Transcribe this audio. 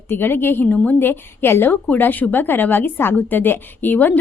ವ್ಯಕ್ತಿಗಳಿಗೆ ಇನ್ನು ಮುಂದೆ ಎಲ್ಲವೂ ಕೂಡ ಶುಭಕರವಾಗಿ ಸಾಗುತ್ತದೆ. ಈ ಒಂದು.